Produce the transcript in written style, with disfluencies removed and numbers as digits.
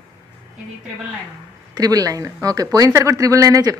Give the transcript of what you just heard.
ఇది 999. 999. ఓకే, పోయినసారి కూడా 999 చెప్పారు.